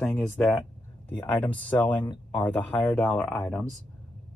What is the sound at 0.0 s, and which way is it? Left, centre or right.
Speech, centre.